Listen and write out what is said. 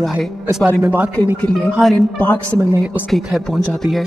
रहा है। इस बारे में बात करने के लिए हारिन पार्क से मिलने उसके घर पहुंच जाती है।